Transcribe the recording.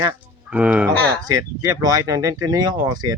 เอาออกเสร็จเรียบร้อยตอนนี้ก็ออกเสร็จ